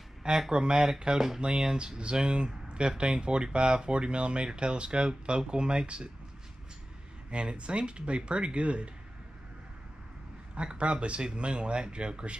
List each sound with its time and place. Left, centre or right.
0.5 s speech: right
7.2 s speech: right
10.5 s speech: right